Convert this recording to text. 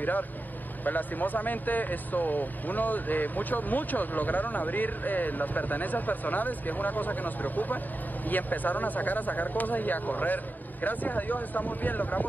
Pues lastimosamente muchos lograron abrir las pertenencias personales, que es una cosa que nos preocupa, y empezaron a sacar cosas y a correr. Gracias a Dios estamos bien, logramos.